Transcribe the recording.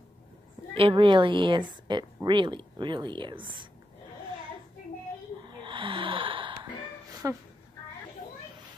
It really is. It really, really is.